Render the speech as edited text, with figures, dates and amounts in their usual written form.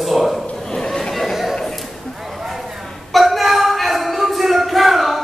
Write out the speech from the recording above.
Sergeant. But now, as a lieutenant colonel,